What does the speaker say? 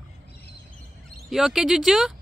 You okay, Juju?